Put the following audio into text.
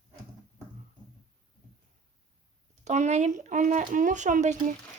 To one, nie, one muszą być nie,